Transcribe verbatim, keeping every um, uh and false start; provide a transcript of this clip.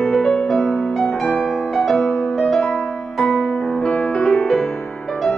(no speech)